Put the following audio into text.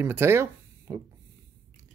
Mateo.